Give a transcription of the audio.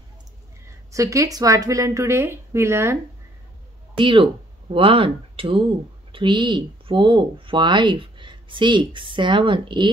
So kids, what we learn today? We learn 0, 1, 2, 3, 4, 5, 6, 7, 8.